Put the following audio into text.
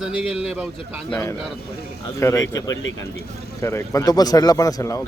निघेल नाही भाऊचे कांदे. नाही, नाही. खरंय, अजून न्यायचे पडले कांदे. खरं आहे. पण तो पण सडला पण असेल ना हो?